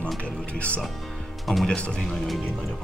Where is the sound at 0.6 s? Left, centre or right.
Left.